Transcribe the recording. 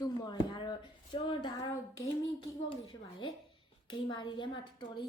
သူ့ model ကတော့ကျွန်တော်ဒါကတော့ gaming keyboard လေးဖြစ်ပါတယ်။ Gamer တွေထဲမှာတော်တော်လေး